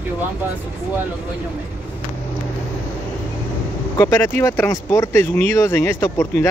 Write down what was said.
Riobamba, Sucúa, Logroño, Cooperativa Transportes Unidos en esta oportunidad.